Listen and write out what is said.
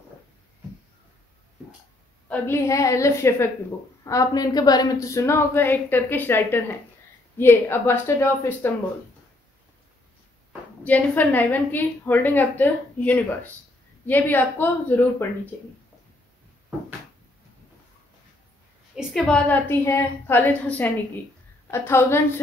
अगली है एलिफ शफक की बुक। आपने इनके बारे में तो सुना होगा, एक टर्किश राइटर हैं ये, a bastard of Istanbul. Jennifer Niven की holding up the universe, ये भी आपको ज़रूर पढ़नी चाहिए। इसके बाद आती है खालिद हुसैनी की अ थाउजेंड।